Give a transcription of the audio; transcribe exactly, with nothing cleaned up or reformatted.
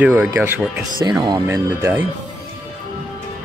Do a guess what casino I'm in today.